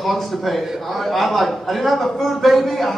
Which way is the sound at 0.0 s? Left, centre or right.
Centre.